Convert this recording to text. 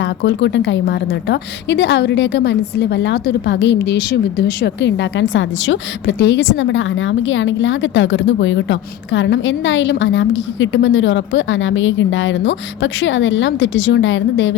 താക്കോൽക്കൂട്ടം കൈമാറുന്നു കേട്ടോ. ഇത് അവരുടെയൊക്കെ മനസ്സിൽ വല്ലാത്തൊരു പകയും ദേഷ്യവും വിദ്വേഷവും ഒക്കെ ഉണ്ടാക്കാൻ സാധിച്ചു. പ്രത്യേകിച്ച് നമ്മുടെ അനാമികയാണെങ്കിൽ ആകെ തകർന്നു പോയി കേട്ടോ. കാരണം എന്തായാലും അനാമികയ്ക്ക് കിട്ടുമെന്നൊരു ഉറപ്പ് അനാമികയ്ക്ക് ഉണ്ടായിരുന്നു. പക്ഷേ അതെല്ലാം തെറ്റിച്ചുകൊണ്ടായിരുന്നു.